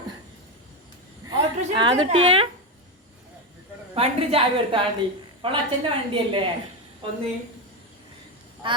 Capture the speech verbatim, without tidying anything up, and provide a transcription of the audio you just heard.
ആദുട്ടിയെ. വണ്ടി ചാവി എടുത്താ വണ്ടി. അവളെ അച്ഛന്റെ വണ്ടിയല്ലേ ഒന്ന്.